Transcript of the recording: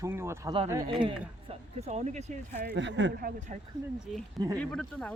종류가 다 다르네. 네. 그래서 어느 게 제일 잘 적응을 하고 잘 크는지 일부러 또.